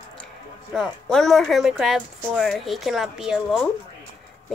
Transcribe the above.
No, one more hermit crab for he cannot be alone.